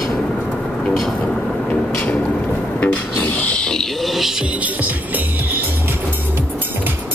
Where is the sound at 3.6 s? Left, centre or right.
Centre.